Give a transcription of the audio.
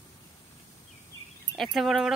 ଏତେ ବଡ଼ ବଡ଼।